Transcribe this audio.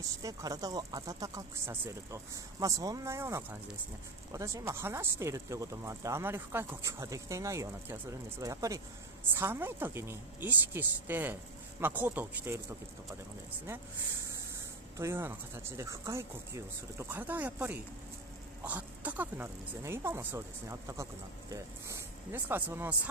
して体を温かくさせると、そんなような感じですね。私今話しているっていうこともあって、あまり深い呼吸はできていないような気がするんですが、やっぱり寒い時に意識して、コートを着ている時とかでもですね、というような形で深い呼吸をすると体はやっぱりあったかくなるんですよね。今もそうですね、あったかくなって。ですからその